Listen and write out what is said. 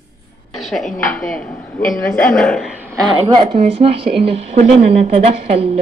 أخشى إن المسألة الوقت ما يسمحش إن كلنا نتدخل.